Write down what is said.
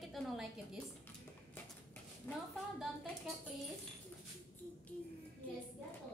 It or not like it this? Nova, don't take care, please. Yes, gatel.